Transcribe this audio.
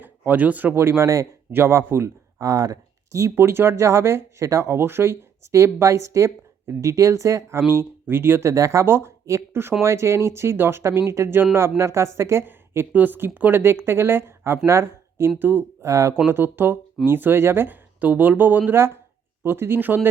অজস্র পরিমাণে জবা ফুল। আর কি পরিচর্যা হবে সেটা অবশ্যই step by step ডিটেলসে আমি ভিডিওতে দেখাবো। একটু সময় চেয়ে নিচ্ছি 10টা মিনিটের জন্য আপনার কাছ থেকে, একটু স্কিপ করে দেখতে গেলে আপনার কিন্তু কোনো তথ্য মিস হয়ে যাবে। তো বলবো বন্ধুরা, প্রতিদিন সন্ধ্যে।